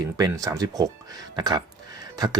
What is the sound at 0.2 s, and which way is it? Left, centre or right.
Speech, centre.